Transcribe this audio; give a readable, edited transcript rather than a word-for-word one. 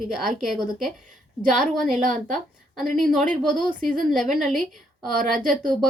ಆಯ್ಕೆಯಾಗೋದಕ್ಕೆ ಜಾರುವ ನೆಲ ಅಂತ. ಅಂದರೆ ನೀವು ನೋಡಿರ್ಬೋದು, ಸೀಸನ್ 11ರಲ್ಲಿ ರಜತ್.